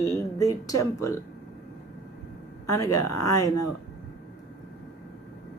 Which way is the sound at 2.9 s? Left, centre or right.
Left.